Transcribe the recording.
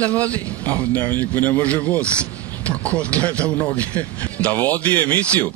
Da vozi. A u dnevniku ne može voz. Pa ko gleda u noge? Da vodi emisiju.